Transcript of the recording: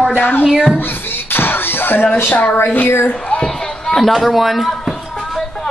Down here, another shower right here, another one.